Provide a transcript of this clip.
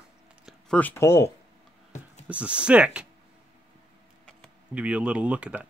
First pull. This is sick. I'll give you a little look at that